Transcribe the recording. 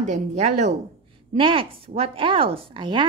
And yellow. Next, what else? Ayan.